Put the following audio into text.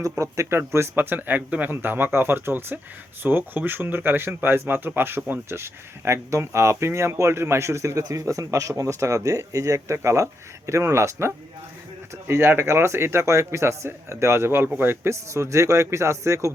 কিন্তু প্রত্যেকটা ড্রেস পাচ্ছেন একদম এখন ধামাকা অফার চলছে। সো খুবই সুন্দর কালেকশন, প্রাইস মাত্র 550। একদম প্রিমিয়াম কোয়ালিটির মাইসুরি সিল্কের থ্রি পিস পাচ্ছেন 550 টাকা দিয়ে। এই যে একটা কালার, এটা কোনো লাস্ট না। আচ্ছা, এই যে একটা কালার আছে, এটা কয়েক পিস আছে, দেওয়া যাবে অল্প কয়েক পিস। সো যে কয়েক পিস আছে খুব।